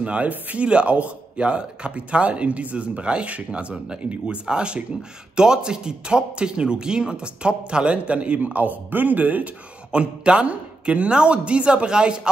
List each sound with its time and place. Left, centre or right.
0.0 s a man's voice: right
8.4 s speech: right
9.8 s speech: right